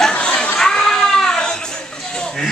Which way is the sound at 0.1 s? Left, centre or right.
Left.